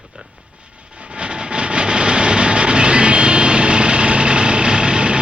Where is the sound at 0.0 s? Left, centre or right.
Right.